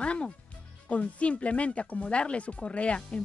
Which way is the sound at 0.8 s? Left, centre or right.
Left.